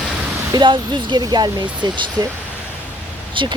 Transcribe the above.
Biraz düz geri gelmeyi seçti.